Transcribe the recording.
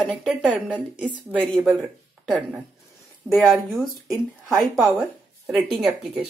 Connected terminal is variable terminal. They are used in high power rating application.